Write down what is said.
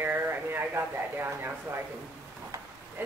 I mean, I got that down now so I can. And